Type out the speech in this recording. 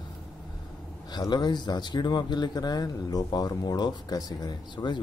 Hello guys, आज की video में आपके लेकर आए हैं low power mode of कैसे करें। So guys,